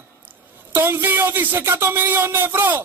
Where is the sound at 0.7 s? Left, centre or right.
Right.